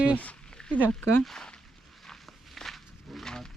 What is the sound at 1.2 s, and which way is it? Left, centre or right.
Speech, centre.